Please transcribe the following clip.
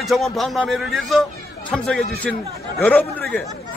정원 박람회를 위해서 참석해 주신 여러분들에게.